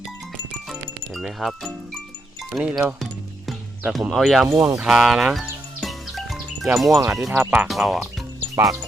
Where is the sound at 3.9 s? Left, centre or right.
Centre.